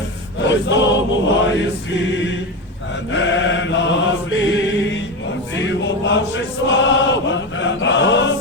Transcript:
Той здобуває світ, не на бій, всіх упавших слава, для нас.